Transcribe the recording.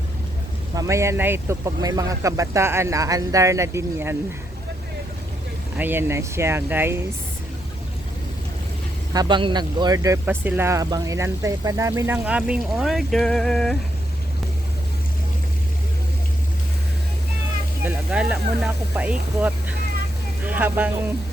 Mamaya na ito pag may mga kabataan, aandar na din yan. Ayan na siya, guys. Habang nag-order pa sila, habang inantay pa namin ang aming order. Gala-gala muna ako paikot habang